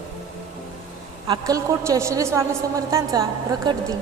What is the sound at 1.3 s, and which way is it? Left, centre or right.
A woman's voice, centre.